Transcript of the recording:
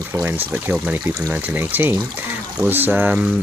Influenza that killed many people in 1918 was